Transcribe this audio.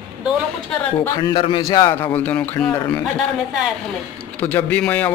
दोनों कुछ कर रहा था। वो खंडर में से आया था बोलते हैं, खंडर में। खंडर में से आया था मैं। तो जब भी मैं।